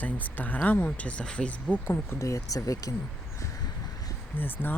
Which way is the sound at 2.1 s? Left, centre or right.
Left.